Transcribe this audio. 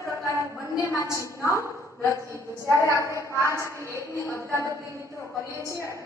પ્રકારનું બંનેમાં ચિહ્ન નથી. તો જ્યારે આપણે 5 અને 1 ની અદલા બદલી મિત્રો કરીએ છીએ.